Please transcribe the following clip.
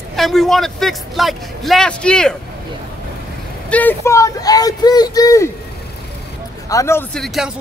And we want it fixed like last year. Defund APD! I know the city council.